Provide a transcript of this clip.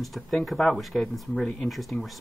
To think about, which gave them some really interesting